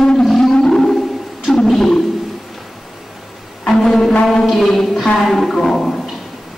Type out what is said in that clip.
You to me. And then Lion King, thank God.